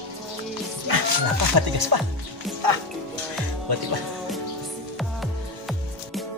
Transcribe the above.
Wala pa, matigas pa. Buti pa.